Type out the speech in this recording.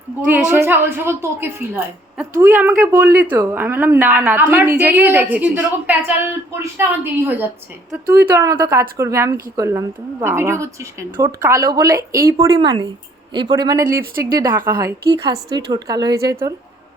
তুই এসে ছাগল ছাগল তোকে ফিল হয়। না, তুই আমাকে বললি তো, আমি বললাম না না, তুই নিজেকেই দেখেছিস। কিন্তু এরকম প্যাচাল করিস না, আমার দেরি হয়ে যাচ্ছে। তো তুই তোর মতো কাজ করবি, আমি কি করলাম? তো বাবা ভিডিও করছিস কেন? ঠোঁট কালো বলে এই পরিমাণে লিপস্টিক দিয়ে ঢাকা হয়। কি খাস তুই, ঠোঁট কালো হয়ে যায় তোর?